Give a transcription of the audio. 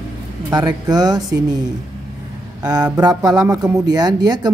Tarik ke sini. Berapa lama kemudian dia.